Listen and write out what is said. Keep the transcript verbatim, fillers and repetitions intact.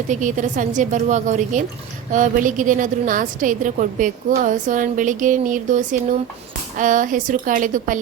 ಜೊತೆಗೆ ಈ ಥರ ಸಂಜೆ ಬರುವಾಗ ಅವರಿಗೆ ಬೆಳಿಗ್ಗೆದೇನಾದರೂ ನಾಷ್ಟ ಇದ್ದರೆ ಕೊಡಬೇಕು. ಸೊ ನಾನು ಬೆಳಿಗ್ಗೆ ನೀರು ದೋಸೆಯನ್ನು ಹೆಸರು ಕಾಳಿದ್ದು ಪಲ್ಯ.